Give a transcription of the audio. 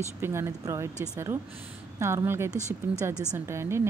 Shipping అనేది provide చేశారు. నార్మల్గా అయితే షిప్పింగ్ ఛార్జెస్ ఉంటాయండి.